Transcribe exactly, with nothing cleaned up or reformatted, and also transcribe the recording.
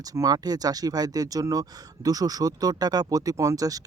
মাঠে চাষি ভাইদের জন্য দুশো সত্তর টাকা প্রতি পঞ্চাশ।